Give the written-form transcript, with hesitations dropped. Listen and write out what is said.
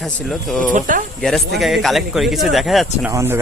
ছিল তো গ্যারেজ থেকে আগে কালেক্ট করি, কিছু দেখা যাচ্ছে না অন্ধকার।